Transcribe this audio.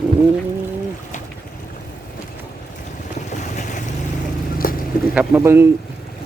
นี่ครับมาเบิ่ง